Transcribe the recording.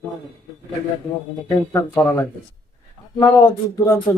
তোমার কোনো টেনশন করা লাগবে না। আপনারাও দূর দূরান্ত।